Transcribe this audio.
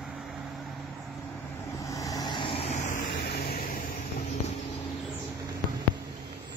(no speech)